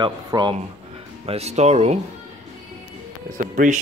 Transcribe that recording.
Up from my storeroom. It's a bridge.